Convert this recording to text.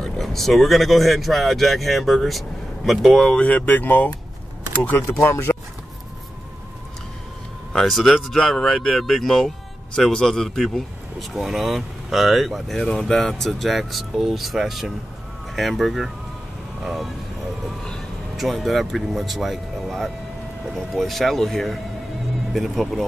So we're gonna go ahead and try our Jack Hamburgers. My boy over here, Big Mo, who cooked the Parmesan. All right, so there's the driver right there, Big Mo. Say what's up to the people. What's going on? All right. About to head on down to Jack's Old Fashioned Hamburger. A joint that I pretty much like a lot. But my boy Shallow here been pumping on.